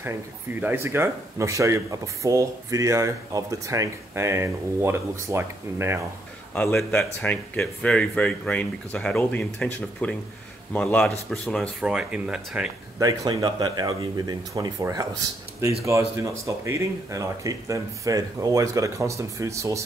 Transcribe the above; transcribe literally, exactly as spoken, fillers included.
Tank a few days ago, and I'll show you a before video of the tank and what it looks like now. I let that tank get very, very green because I had all the intention of putting my largest bristlenose fry in that tank. They cleaned up that algae within twenty-four hours. These guys do not stop eating, and I keep them fed. Always got a constant food source.